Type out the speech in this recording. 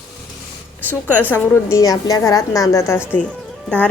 सुख समृद्धी आपल्या घरात नांदत असते.